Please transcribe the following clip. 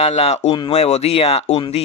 Un nuevo día, un día.